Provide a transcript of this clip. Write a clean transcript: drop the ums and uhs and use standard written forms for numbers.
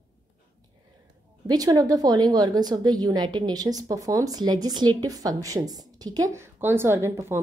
Which one of the following organs of the United Nations performs legislative functions? ठीक है, कौन सा organ perform